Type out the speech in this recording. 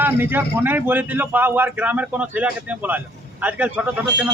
নিজের ফোনেই বলে দিল বা উহার গ্রামের কোনো ছেলেকে তুমি বলাইলো। আজকাল ছোট ছোট চ্যানেল।